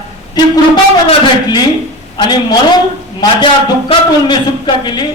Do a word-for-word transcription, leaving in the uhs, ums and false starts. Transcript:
ती कृपा मला भेटली आणि म्हणून माझ्या दुःखातून मी सुटका केली.